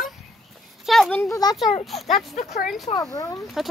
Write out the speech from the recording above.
That window, that's the curtain to our room.